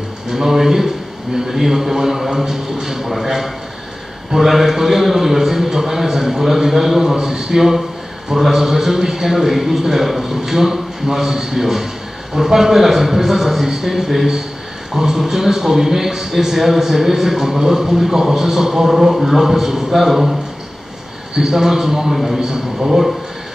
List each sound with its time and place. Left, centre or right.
0.3 s a man's voice: centre
4.4 s a man's voice: centre
19.6 s a man's voice: centre
20.1 s a man's voice: centre
21.4 s a man's voice: centre
22.1 s a man's voice: centre
22.4 s a man's voice: centre